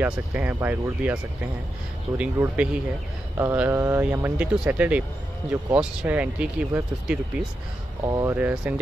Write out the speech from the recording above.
आ सकते हैं, by road भी आ सकते हैं। तो रिंग रोड पे ही है। या Monday to Saturday जो कॉस्ट है एंट्री की वो है 50 रुपीज़ और संडे।